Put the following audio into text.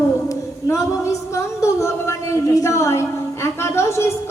নবম স্কন্ধ ভগবানের হৃদয়, একাদশ।